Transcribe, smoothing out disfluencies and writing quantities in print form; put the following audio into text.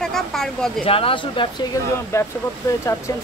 টাকা পার গজে। যারা আসলে ব্যবসায়িকের জন্য ব্যবসা করতে চাচ্ছেন।